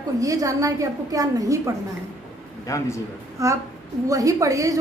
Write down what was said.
आपको ये जानना है कि आपको क्या नहीं पढ़ना है। ध्यान दीजिएगा। आप वही पढ़िए जो।